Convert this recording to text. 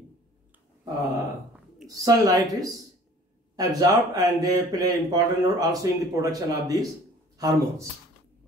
sunlight is absorbed, and they play important role also in the production of these hormones.